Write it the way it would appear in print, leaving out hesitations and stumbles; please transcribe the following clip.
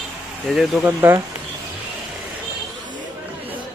এই যে দোকানটা।